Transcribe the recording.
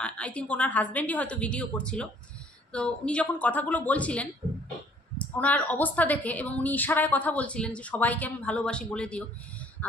I think ওনার হাজব্যান্ডই হয়তো video করছিল। তো উনি যখন কথাগুলো বলছিলেন, ওনার অবস্থা দেখে এবং উনি ইশারায় কথা বলছিলেন যে সবাইকে আমি ভালোবাসি বলে দিও।